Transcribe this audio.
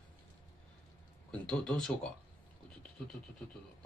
これどうしようか。